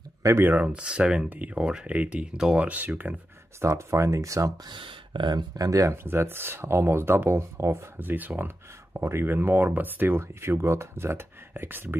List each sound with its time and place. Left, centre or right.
0.2 s speech: right
0.5 s speech: centre
3.6 s speech: right
5.2 s speech: right
6.0 s speech: right
8.0 s speech: right